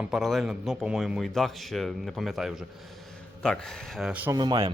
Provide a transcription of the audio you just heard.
Паралельно дно, по-моєму, і дах, ще не пам'ятаю вже. Так, що ми маємо?